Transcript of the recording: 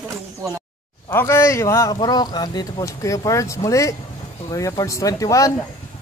Okay, mga kapurok, andito po si Kuya Perds muli. Kuya Perds 21.